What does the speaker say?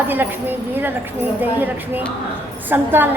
Adilakshmi, Veeralakshmi, Dhairyalakshmi, Santana.